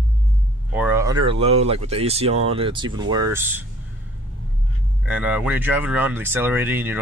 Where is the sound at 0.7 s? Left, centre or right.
Centre.